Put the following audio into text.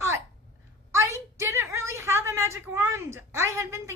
I didn't really have a magic wand. I had been